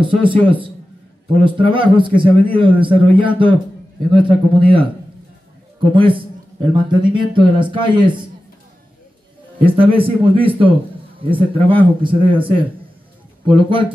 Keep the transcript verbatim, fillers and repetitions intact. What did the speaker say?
Socios por los trabajos que se han venido desarrollando en nuestra comunidad, como es el mantenimiento de las calles. Esta vez hemos visto ese trabajo que se debe hacer, por lo cual.